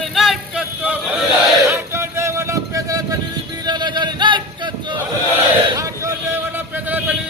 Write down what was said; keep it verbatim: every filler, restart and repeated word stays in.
నాయకత్వం! ఆటో డ్రైవర్ల పేదల పెన్నిధి బీరయ్య గారి నాయకత్వం! ఆటో డ్రైవర్ల పేదల పెన్నిధి.